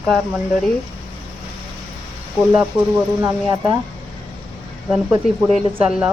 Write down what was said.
नमस्कार मंडळी, कोल्हापूरवरून आम्ही आता गणपतीपुळेला चाललो.